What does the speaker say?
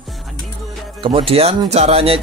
Kemudian caranya.